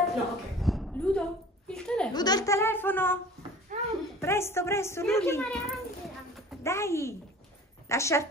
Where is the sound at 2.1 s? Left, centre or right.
Centre.